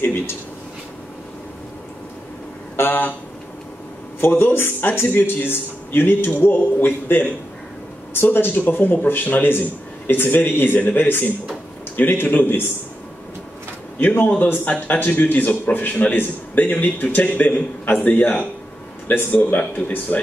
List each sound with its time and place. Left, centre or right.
0.0 s speech: left
2.7 s speech: left
4.3 s a man's voice: left
13.9 s a man's voice: left